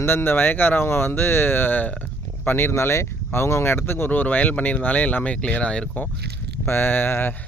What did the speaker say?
அந்தந்த வயக்காரவங்க வந்து பண்ணியிருந்தாலே, அவங்கவுங்க இடத்துக்கு ஒரு ஒரு வயல் பண்ணியிருந்தாலே எல்லாமே கிளியராக இருக்கும். இப்போ.